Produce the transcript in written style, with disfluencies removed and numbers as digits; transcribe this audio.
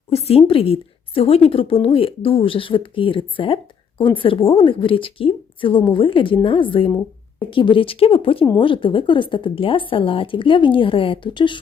Усім привіт! Сьогодні пропоную дуже швидкий рецепт консервованих бурячків в цілому вигляді на зиму. Такі бурячки ви потім можете використати для салатів, для вінігрету чи